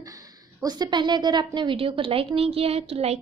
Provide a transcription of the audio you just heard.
उससे पहले अगर आपने वीडियो को लाइक नहीं किया है तो लाइक।